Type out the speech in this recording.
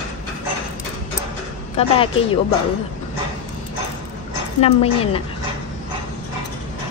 Có 3 cây dũa bự, 50.000 ạ.